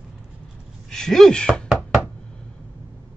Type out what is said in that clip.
Sheesh.